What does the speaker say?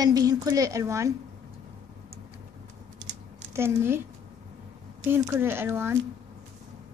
بيهن كل الألوان، ذني بيهن كل الألوان.